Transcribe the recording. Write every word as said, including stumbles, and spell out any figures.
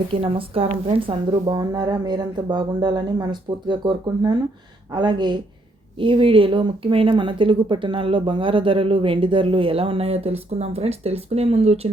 అందరికీ నమస్కారం ఫ్రెండ్స్, అందరూ బాగున్నారా? మీరంతా బాగుండాలని మనస్ఫూర్తిగా కోరుకుంటున్నాను. అలాగే ఈ వీడియోలో ముఖ్యమైన మన తెలుగు పట్టణాల్లో బంగారు ధరలు, వెండి ధరలు ఎలా ఉన్నాయో తెలుసుకుందాం ఫ్రెండ్స్. తెలుసుకునే ముందు చిన్న